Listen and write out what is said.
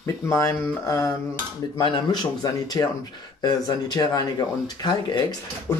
Mit meiner Mischung Sanitär und Sanitärreiniger und Kalkex. Und